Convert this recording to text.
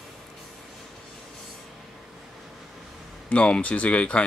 那我们其实可以看。